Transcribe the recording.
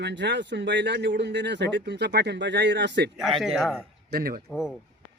म्हणजे सुनबाईला निवडून देण्यासाठी तुमचा पाठिंबा जाहीर असेल. असेल, हा. धन्यवाद. हो.